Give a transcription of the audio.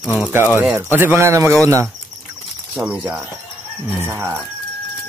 Oh, kaon. Unsay pangalan magauna? Sa man siya. Sa.